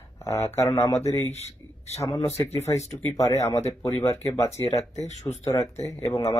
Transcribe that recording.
কারণ আমাদের এই সামান্য স্যাক্রিফাইসটুকুই পারে আমাদের পরিবারকে বাঁচিয়ে রাখতে, সুস্থ রাখতে এবং আমাদের।